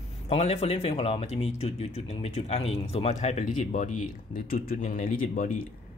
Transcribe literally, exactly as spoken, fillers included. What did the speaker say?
เพราะงั้น reference frame ของเรามันจะมีจุดอยู่จุดหนึ่งเป็นจุดอ้างอิง สมมติให้เป็น rigid body หรือจุดจุดหนึ่งใน rigid body.